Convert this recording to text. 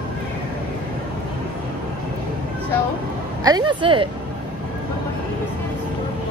So? I think that's it.